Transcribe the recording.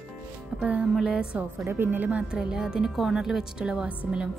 അപ്പോൾ നമ്മൾ സോഫയുടെ പിന്നിൽ മാത്രമല്ല, അതിന് കോർണറിൽ വെച്ചിട്ടുള്ള വാസുമിലും.